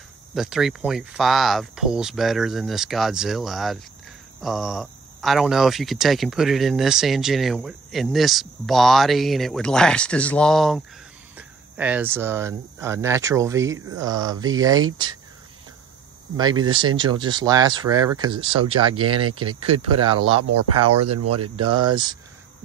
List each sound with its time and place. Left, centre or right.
0.3 s speech: centre
16.3 s speech: centre
18.9 s speech: right
20.3 s speech: right
21.7 s speech: centre